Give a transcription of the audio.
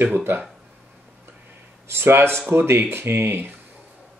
होता है। श्वास को देखें।